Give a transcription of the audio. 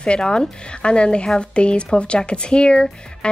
Fit on. And then they have these puff jackets here.